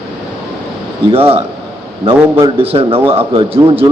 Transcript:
ಈಗ November, June.